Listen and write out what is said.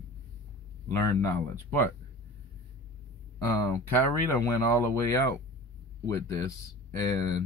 Learn knowledge. But Kyrie done went all the way out with this, and